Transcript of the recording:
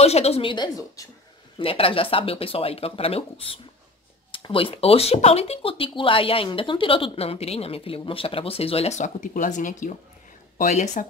Hoje é 2018, né? Pra já saber o pessoal aí que vai comprar meu curso. Oxi, Paulinha, tem cutícula aí ainda? Tu não tirou tudo? Não, não tirei não, minha filha. Eu vou mostrar pra vocês. Olha só a cutículazinha aqui, ó. Olha essa.